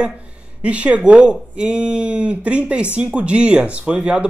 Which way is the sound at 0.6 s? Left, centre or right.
Centre.